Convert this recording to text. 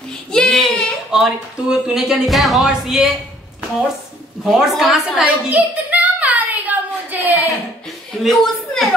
ये। और तूने क्या लिखा है? हॉर्स। ये हॉर्स, हॉर्स कहाँ से लाएगी? कितना मारेगा मुझे उसने।